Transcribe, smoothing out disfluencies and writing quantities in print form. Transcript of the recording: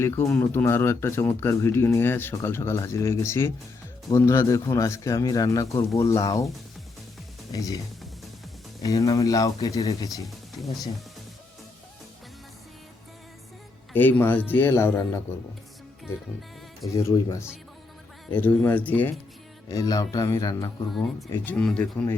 আলাইকুম। নতুন আরও একটা চমৎকার ভিডিও নিয়ে সকাল সকাল হাজির হয়ে গেছি। বন্ধুরা দেখুন, আজকে আমি রান্না করব লাউ। এই যে, এই জন্য আমি লাউ কেটে রেখেছি, ঠিক আছে। এই মাছ দিয়ে লাউ রান্না করব। দেখুন, এই যে রুই মাছ, এই রুই মাছ দিয়ে এই লাউটা আমি রান্না করব। এর জন্য দেখুন।